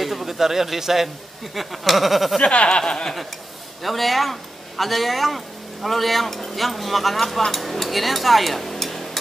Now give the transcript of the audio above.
Itu vegetarian resign. Ya udah yang, ada yang kalau dia yang mau makan apa? Mikirnya saya.